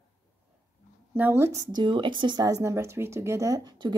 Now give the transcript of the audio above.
Now let's do exercise number 3 together.